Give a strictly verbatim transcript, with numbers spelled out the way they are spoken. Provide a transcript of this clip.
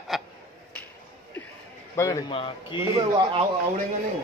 बघ. आवडेगा नहीं.